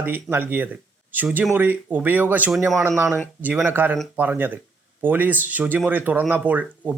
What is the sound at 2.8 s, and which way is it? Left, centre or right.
Speech, right.